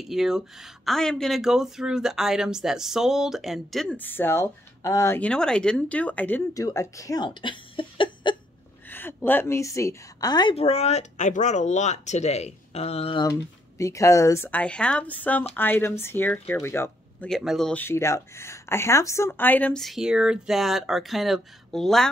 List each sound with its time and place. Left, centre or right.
0.0 s speech: centre; by 8.4 s left
8.8 s a woman's voice: centre